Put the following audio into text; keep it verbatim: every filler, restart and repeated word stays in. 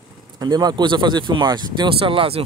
A mesma coisa fazer filmagem. Tem um celularzinho.